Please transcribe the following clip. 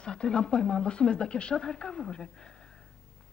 Սաթել, անպայման լսում ես, դա քեզ շատ հարկավոր է։